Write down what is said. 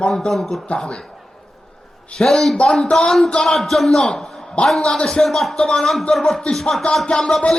বন্টন করতে হবে। সেই বন্টন করার জন্য বাংলাদেশের বর্তমান অন্তর্বর্তী সরকারকে আমরা বলি।